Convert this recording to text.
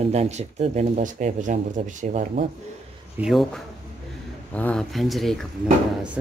Önden çıktı. Benim başka yapacağım burada bir şey var mı? Yok. Aa, pencereyi kapamam lazım.